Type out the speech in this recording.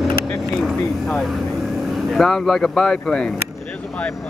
15 feet high speed. Yeah. Sounds like a biplane. It is a biplane.